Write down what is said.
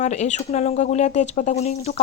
আর এই শুকনো লঙ্কাগুলি আর তেজপাতাগুলি কিন্তু।